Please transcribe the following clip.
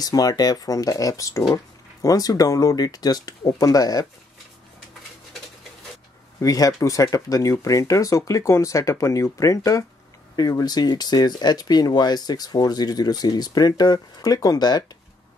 Smart app from the App Store. Once you download it, just open the app. We have to set up the new printer, so click on set up a new printer. You will see it says HP Envy 6400 series printer. Click on that.